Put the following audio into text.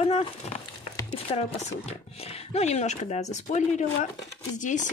И второй посылки. Ну, немножко, да, заспойлерила. Здесь